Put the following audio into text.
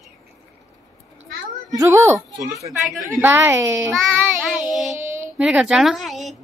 ध्रुवो bye. मेरे घर जाना।